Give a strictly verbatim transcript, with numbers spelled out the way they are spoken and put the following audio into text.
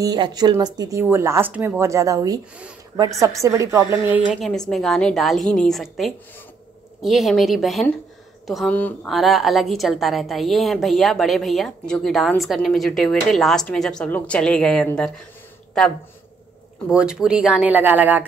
Actual मस्ती थी वो लास्ट में बहुत ज़्यादा हुई। बट सबसे बड़ी प्रॉब्लम यही है कि हम इसमें गाने डाल ही नहीं सकते। ये है मेरी बहन, तो हम हमारा अलग ही चलता रहता है। ये हैं भैया, बड़े भैया, जो कि डांस करने में जुटे हुए थे। लास्ट में जब सब लोग चले गए अंदर, तब भोजपुरी गाने लगा लगा।